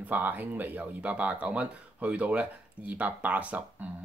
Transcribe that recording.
化輕微，由289蚊去到咧285。